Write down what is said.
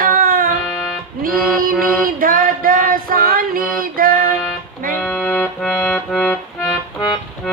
नी नी ध ध सा नी ध.